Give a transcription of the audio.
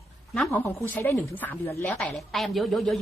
น้ำหอมของครูใช้ได้1-3 เดือนแล้วแต่เลยแต้มเยอะๆ